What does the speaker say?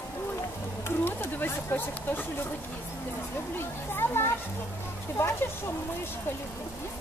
Круто, дивися, пише, хто що любить їсти. Дивись, люблю їсти мишку. Ти бачиш, що мишка любить їсти?